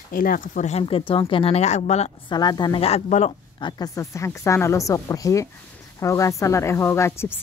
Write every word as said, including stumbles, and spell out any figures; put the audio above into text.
Ilaah qafuur raxiimka toonkan hanaga aqbalo, salaada hanaga aqbalo. Kasta saxanka saana loo soo qurxiyey, xoogaa salad eh, xoogaa chips.